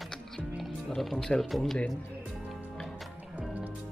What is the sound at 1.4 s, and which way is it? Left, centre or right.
Speech, centre.